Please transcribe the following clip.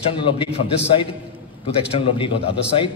External oblique from this side to the external oblique on the other side.